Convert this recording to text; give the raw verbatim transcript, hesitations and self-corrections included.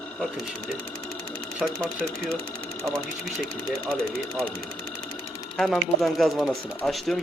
Bakın şimdi çakmak çakıyor ama hiçbir şekilde alevi almıyor. Hemen buradan gaz vanasını açtığım